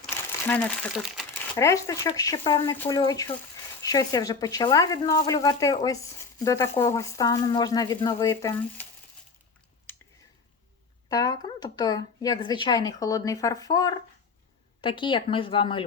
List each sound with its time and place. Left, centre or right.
0.0 s speech: centre
1.5 s speech: centre
11.1 s a woman's voice: centre